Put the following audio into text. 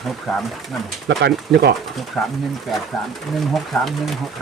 63นั่น แล้วกันนี่ก็ 63 183 163 16